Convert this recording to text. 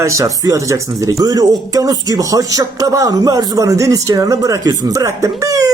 Arkadaşlar suya atacaksınız direkt. Böyle okyanus gibi haşaklabanı merzubanı deniz kenarına bırakıyorsunuz. Bıraktım.